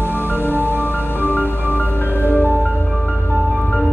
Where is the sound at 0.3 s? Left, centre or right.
Left.